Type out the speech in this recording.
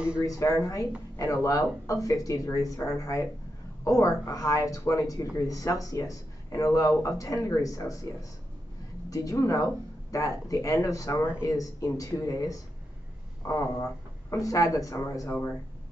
Degrees Fahrenheit and a low of 50 degrees Fahrenheit, or a high of 22 degrees Celsius and a low of 10 degrees Celsius. Did you know that the end of summer is in 2 days? Aw, I'm sad that summer is over.